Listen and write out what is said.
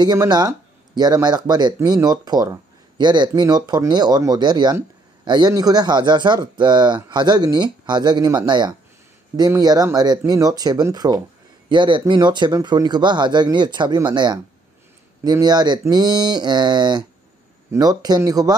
Degimina iara maidakgipa Redmi Note 4. Ia Redmi Note 4-ni old model ian. Ianikode 2000 man·aia. Deming iara Redmi Note 7 Pro. Ia Redmi Note 7 Pro-nikoba 2400 man·aia. Deming ia Redmi Note 10-nikoba.